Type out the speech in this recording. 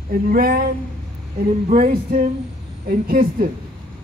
And ran and embraced him and kissed him.